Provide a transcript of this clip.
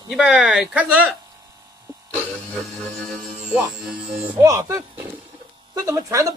预备，开始！哇哇，这怎么全都？